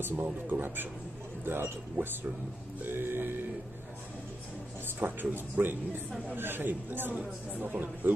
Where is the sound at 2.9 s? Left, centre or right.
Right.